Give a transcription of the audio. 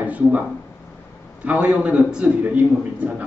书吧，他会用那个字体的英文名称啊。